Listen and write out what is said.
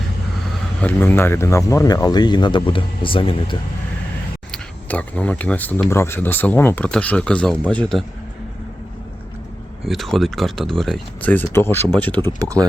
Гальмівна рідина в нормі, але її треба буде замінити. Так, ну накінець добрався до салону. Про те, що я казав, бачите? Відходить карта дверей. Це із-за того, що, бачите, тут поклеєно.